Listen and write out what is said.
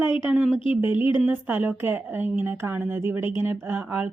ആയിട്ടാണ് നമുക്ക് ഈ ബലിയിടുന്ന സ്ഥലമൊക്കെ ഇങ്ങനെ കാണുന്നത്. ഇവിടെ ഇങ്ങനെ.